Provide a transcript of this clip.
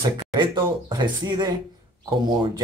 Secreto reside, como ya